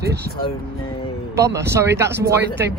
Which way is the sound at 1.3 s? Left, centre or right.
Centre.